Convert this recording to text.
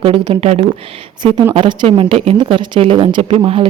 అడుగుతుంటాడు. సీతను అరెస్ట్ చేయమంటే ఎందుకు అరెస్ట్ చేయలేదు అని చెప్పి మహాలక్ష్మి.